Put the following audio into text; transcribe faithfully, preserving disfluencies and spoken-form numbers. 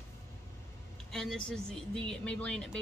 And this is the, the Maybelline.